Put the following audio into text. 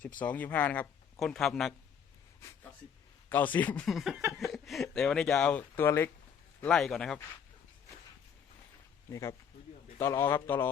12 25นะครับ คนขับหนัก 90 90 แต่วันนี้จะเอาตัวเล็กไล่ก่อนนะครับ นี่ครับตลอครับตลอ。